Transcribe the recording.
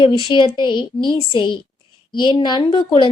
விஷயத்தை நீ செய். என் அன்பு குழந்தை.